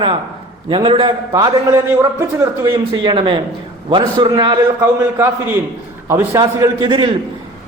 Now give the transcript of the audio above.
ഞങ്ങളുടെ പാദങ്ങളെ നീ ഉറപ്പിച്ചു നിർത്തുകയും ചെയ്യണമേ. വൻസുർനാ അലൽ ഖൗമിൽ കാഫിരീൻ, അവിശ്വാസികൾക്കെതിരിൽ.